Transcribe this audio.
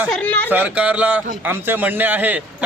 सरकारला आमचे म्हणणे आहे.